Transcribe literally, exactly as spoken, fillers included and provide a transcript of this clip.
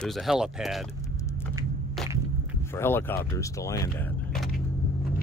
There's a helipad for helicopters to land at.